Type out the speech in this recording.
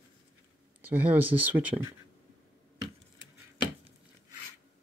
So how is this switching?